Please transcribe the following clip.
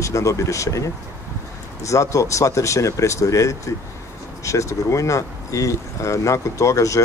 Dan dobije rješenje. Zato sva ta rješenja prestaju vrijediti 6. rujna i nakon toga.